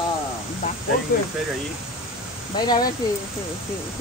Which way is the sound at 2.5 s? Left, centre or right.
Centre.